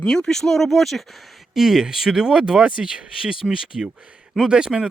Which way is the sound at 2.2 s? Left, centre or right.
Centre.